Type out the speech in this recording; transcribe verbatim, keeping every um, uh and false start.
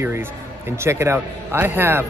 Series and check it out. I have